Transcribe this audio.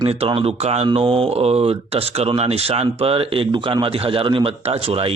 ત્રણ દુકાનો તસ્કરોના નિશાન પર. એક દુકાનમાંથી હજારોની મત્તા ચોરાઈ.